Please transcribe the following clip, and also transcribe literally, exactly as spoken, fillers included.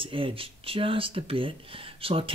edge just a bit. So I'll